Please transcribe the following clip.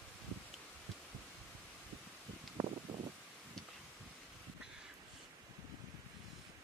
(no speech)